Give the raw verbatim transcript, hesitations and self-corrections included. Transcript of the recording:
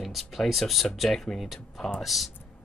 In place of subject, we need to pass.